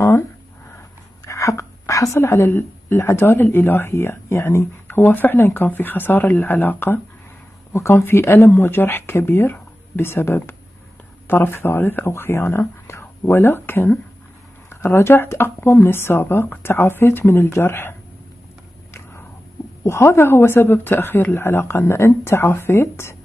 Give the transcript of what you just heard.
حصل على العدالة الإلهية. يعني هو فعلا كان في خسارة للعلاقة وكان في ألم وجرح كبير بسبب طرف ثالث أو خيانة، ولكن رجعت أقوى من السابق، تعافيت من الجرح، وهذا هو سبب تأخير العلاقة، أن أنت تعافيت.